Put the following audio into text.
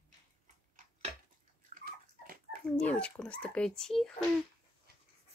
Девочка у нас такая тихая.